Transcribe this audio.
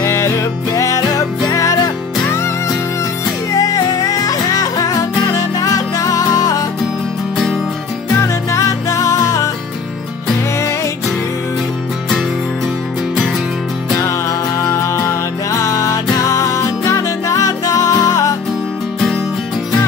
Better, better, better. Ah, yeah. Na na na na. Na na na na. Hey Jude. Na na na na na na na.